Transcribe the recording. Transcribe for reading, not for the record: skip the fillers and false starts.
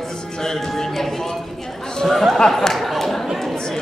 I had a green mohawk.